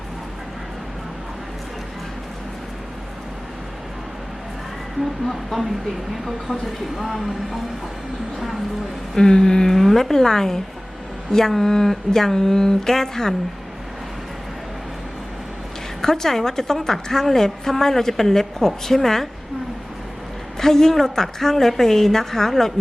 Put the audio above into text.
เมื่อตอนเด็กๆเนี่ยก็เข้าใจผิดว่ามันต้องตัดข้างๆด้วย อืม ไม่เป็นไร ยังแก้ทัน เข้าใจว่าจะต้องตัดข้างเล็บถ้าไม่เราจะเป็นเล็บขบใช่ไหมถ้ายิ่งเราตัดข้างเล็บไปนะคะเรา